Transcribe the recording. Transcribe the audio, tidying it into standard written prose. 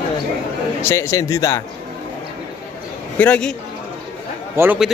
Sik sik ndi ta? Piro iki? 87.